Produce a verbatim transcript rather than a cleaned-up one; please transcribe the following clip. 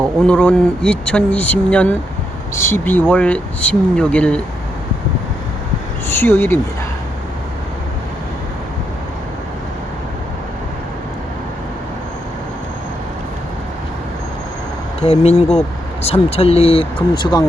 오늘은 이천이십 년 십이월 십육일 수요일입니다. 대한민국 삼천리 금수강.